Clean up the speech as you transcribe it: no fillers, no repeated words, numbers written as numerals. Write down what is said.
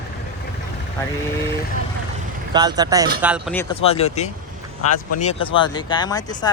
आणि कालचा टाईम, काल पण एकच वाजले होते, आज पण एकच वाजले. काय माहिती.